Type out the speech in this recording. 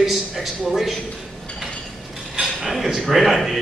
Space exploration. I think it's a great idea.